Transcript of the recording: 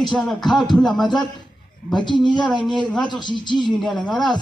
ཤ་ལ་ཁ་ཁྲུ་ལ་མ་མཛད། བ་ཀི་ཉེ་ཞ་ར་ངས་ང་ཙོགས་ཤིག་ཅི་ཞུ་ནས་ལ་ང་ར།